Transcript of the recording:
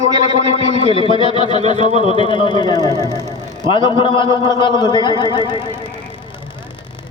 केले, कोणी तीन केले. पदयात्रा सगळे सोबत होते का नव्हते काय माहिती. मागं पुढं मागं पुढं चालत होते का?